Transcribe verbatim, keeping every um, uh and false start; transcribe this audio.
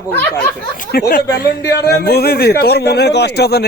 বলতে চাইছে। ওই যে ব্যালন ডি'অরের বুঝেছি, তোর মনের কষ্ট।